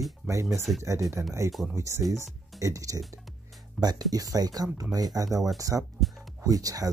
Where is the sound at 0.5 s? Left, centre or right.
Centre.